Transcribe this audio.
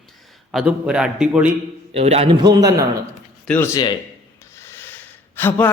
അതും ഒരു അടിപൊളി ഒരു അനുഭവം തന്നെയാണ് തീർച്ചയായും. അപ്പോൾ.